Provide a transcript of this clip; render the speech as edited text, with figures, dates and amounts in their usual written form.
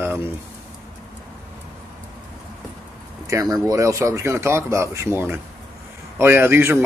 I can't remember what else I was going to talk about this morning. Oh yeah, these are